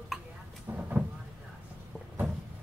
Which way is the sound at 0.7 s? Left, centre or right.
Right.